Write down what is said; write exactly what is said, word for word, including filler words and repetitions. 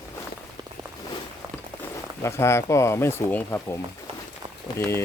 ราคาก็ไม่สูงครับผม พอดี